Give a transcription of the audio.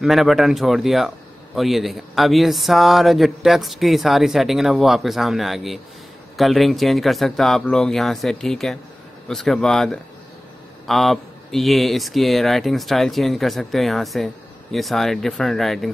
मैंने बटन छोड़ दिया और ये देखें अब ये सारा जो टेक्स्ट की सारी सेटिंग है ना वो आपके सामने आ गई। कलरिंग चेंज कर सकते हो आप लोग यहाँ से, ठीक है। उसके बाद आप ये इसकी writing style change कर सकते हो यहाँ से, ये सारे डिफरेंट राइटिंग।